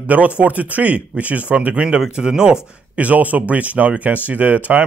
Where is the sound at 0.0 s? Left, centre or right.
Right; by 2.6 s centre.